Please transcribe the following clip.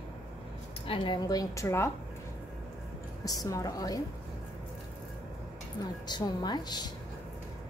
And I'm going to rub small oil, not too much.